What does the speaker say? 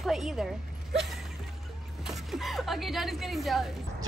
Play either. Okay, Johnny's getting jealous.